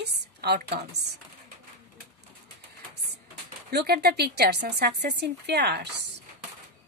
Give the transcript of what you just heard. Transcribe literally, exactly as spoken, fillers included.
Outcomes. Look at the pictures and success in pairs.